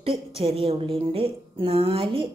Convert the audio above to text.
8 ചെറിയ ഉള്ളിയുണ്ട്, 4.